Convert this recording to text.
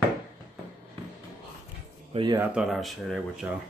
But yeah, I thought I'd share that with y'all.